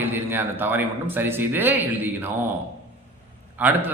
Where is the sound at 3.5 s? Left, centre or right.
Centre.